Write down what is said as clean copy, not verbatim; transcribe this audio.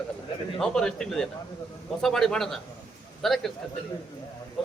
November ಎಷ್ಟು ತಿಂಗಳಿದೆ? ಹೊಸ body ಮಾಡೋಣ, ತಲೆ ಕೆಡ್ಸ್ಕೊಂತೀರಿ.